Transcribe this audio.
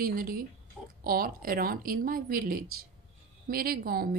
Greenery all around in my village. मेरे गांव में।